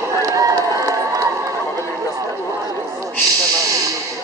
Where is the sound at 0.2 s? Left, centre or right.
Right.